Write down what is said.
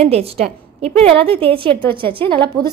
தேய்ச்சிட்டேன். இப்போ இது எல்லாத்தையும் தேய்ச்சி எடுத்து வச்சாச்சு. நல்லா புதுசு.